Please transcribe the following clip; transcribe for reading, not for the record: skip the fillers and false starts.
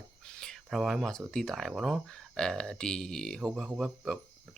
ပထမပိုင်းမှာဆိုသိတာရပေါ့နော်။အဲဒီဟိုဘက်